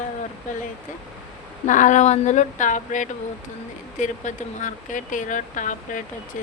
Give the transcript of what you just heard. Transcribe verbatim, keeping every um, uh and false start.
యాభై రూపాయలు అయితే నాలుగు వందలు టాప్ రేట్ పోతుంది. తిరుపతి మార్కెట్ ఈరోజు టాప్ రేట్ వచ్చేసి.